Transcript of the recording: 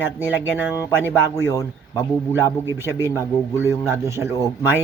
At nilagyan ng panibago yon, mabubulabog, ibig sabihin magugulo yung nandun sa loob. May